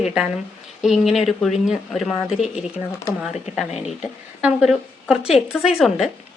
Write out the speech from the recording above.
കിട്ടാനും ഈ ഇങ്ങനെ ഒരു കുഴിഞ്ഞ് ഒരുമാതിരി ഇരിക്കുന്നതൊക്കെ മാറിക്കിട്ടാൻ വേണ്ടിയിട്ട് നമുക്കൊരു കുറച്ച് എക്സസൈസ് ഉണ്ട്.